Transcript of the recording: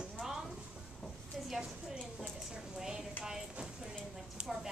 Wrong, because you have to put it in like a certain way, and if I put it in like too far back.